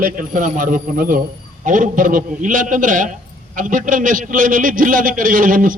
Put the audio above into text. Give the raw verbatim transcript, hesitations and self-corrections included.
ಕೆಲಸನ ಮಾಡ್ಬೇಕು ಅನ್ನೋದು ಅವ್ರಿಗೆ ಬರ್ಬೇಕು. ಇಲ್ಲ ಅಂತಂದ್ರೆ ಅದ್ ಬಿಟ್ರೆ ನೆಕ್ಸ್ಟ್ ಲೈನ್ ಅಲ್ಲಿ ಜಿಲ್ಲಾಧಿಕಾರಿಗಳು.